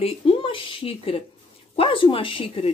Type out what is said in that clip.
Uma xícara, quase uma xícara.